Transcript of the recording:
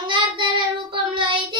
బంగారు ధర రూపంలో అయితే.